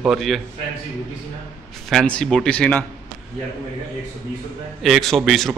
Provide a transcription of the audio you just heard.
और ये फैंसी बूटी सीना, फैंसी बूटी सीना, ये आपको मिलेगा 120 रुपये। 120 रुपये।